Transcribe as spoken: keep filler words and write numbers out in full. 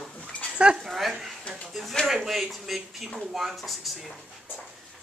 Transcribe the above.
All right? Is there a way to make people want to succeed?